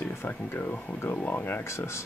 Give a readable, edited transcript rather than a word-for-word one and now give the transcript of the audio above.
See if I can go, we'll go long axis.